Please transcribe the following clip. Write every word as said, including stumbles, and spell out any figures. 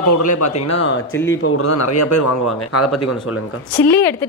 பவுடர்லேயே பார்த்தீங்கன்னா chilli powder தான் நிறைய பேர் வாங்குவாங்க. அதை பற்றி கொஞ்சம் சொல்லுங்கக்கா. சில்லி.